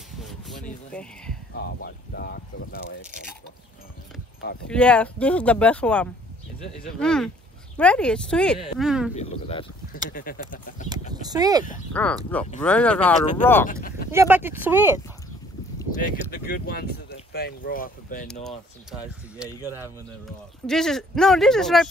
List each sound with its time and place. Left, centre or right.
0.2 s a sound: centre
1.5 s speech: left
4.6 s speech: centre
9.1 s speech: centre
10.9 s speech: centre
11.9 s speech: centre
13.7 s speech: left
14.1 s speech: centre
15.9 s speech: left
18.2 s speech: centre